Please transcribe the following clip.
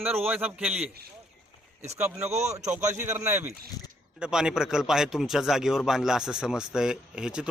अंदर हुआ है सब खेलिए, इसका अपने को चौकसी करना है अभी। पाणी प्रकल्प आहे तुमच्या जागेवर बांधला असं समजतंय, ह्याची.